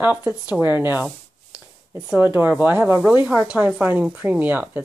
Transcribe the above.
Outfits to wear now. It's so adorable. I have a really hard time finding preemie outfits.